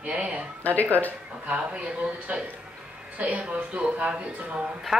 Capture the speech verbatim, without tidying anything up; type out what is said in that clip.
Ja, ja. Nå, det er godt. Og kaffe, jeg drukker tre. Tre har fået stor kaffe til morgen.